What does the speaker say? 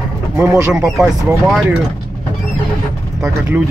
Мы можем попасть в аварию, так как люди